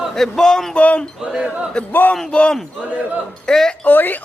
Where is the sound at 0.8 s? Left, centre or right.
Left.